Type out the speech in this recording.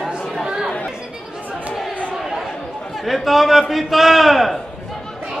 Pita, home, pita!